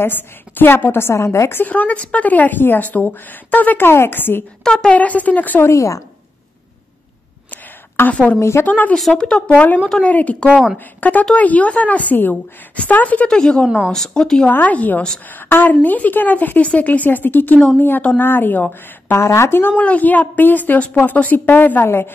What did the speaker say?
Και από τα 46 χρόνια της πατριαρχίας του, τα 16 τα πέρασε στην εξορία. Αφορμή για τον αδυσώπητο πόλεμο των αιρετικών κατά του Αγίου Αθανασίου στάθηκε το γεγονός ότι ο Άγιος αρνήθηκε να δεχτεί σε εκκλησιαστική κοινωνία τον Άριο, παρά την ομολογία πίστεως που αυτός υπέβαλε.